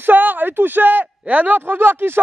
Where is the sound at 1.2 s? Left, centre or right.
Right.